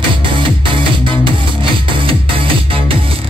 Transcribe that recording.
(no speech)